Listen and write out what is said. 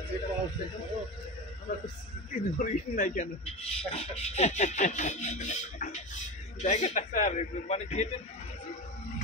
আমরা তো নাই কেন? দেখেন না স্যার, মানে গেটের।